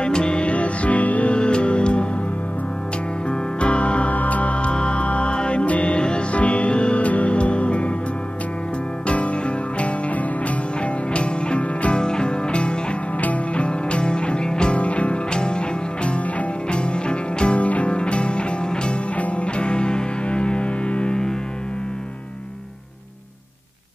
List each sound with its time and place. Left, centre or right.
0.0 s music: left
3.3 s music: left
9.0 s music: left
14.8 s music: left